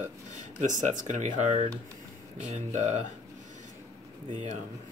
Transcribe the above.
This set's going to be hard, and the